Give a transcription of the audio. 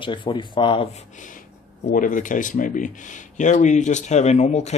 RJ45, or whatever the case may be. Here we just have a normal